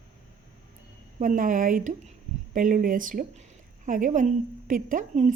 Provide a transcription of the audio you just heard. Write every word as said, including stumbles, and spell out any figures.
ಒಂದು ಐದು ಬೆಳ್ಳುಳ್ಳಿ ಎಸಳು, ಹಾಗೆ ಒಂದು ಪಿತ್ತ ಹುಣಸೆ.